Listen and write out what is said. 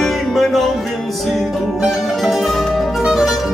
Mas não vencido.